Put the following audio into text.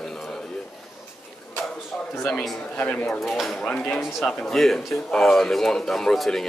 And yeah. Does that mean having more role in the run game, stopping the run game too? They want. I'm rotating.